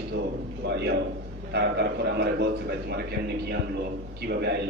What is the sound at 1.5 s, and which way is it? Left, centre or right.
A man's voice, right.